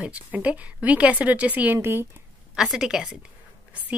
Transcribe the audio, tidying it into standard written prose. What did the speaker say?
అంటే weak acid వచ్చేసి ఏంటి? Acetic acid.